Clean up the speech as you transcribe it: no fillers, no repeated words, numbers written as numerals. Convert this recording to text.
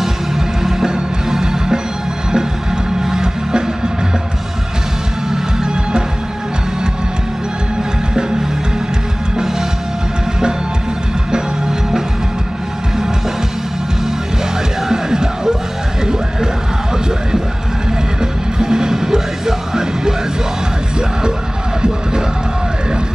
Running away without regret. Reason with what's to apathy.